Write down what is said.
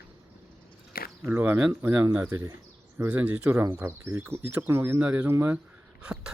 일로 가면 언양나들이. 여기서 이제 이쪽으로 한번 가볼게요. 이쪽 골목 옛날에 정말.